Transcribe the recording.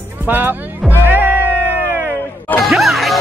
Pop. Hey! God.